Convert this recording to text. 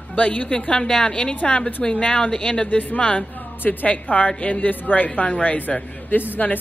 But you can come down anytime between now and the end of this month to take part in this great fundraiser. This is going to